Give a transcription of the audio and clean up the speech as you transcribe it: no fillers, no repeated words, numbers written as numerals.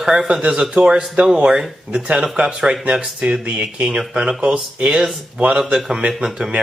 Hierophant is a Taurus, don't worry. The Ten of Cups right next to the King of Pentacles is one of the commitment to marriage.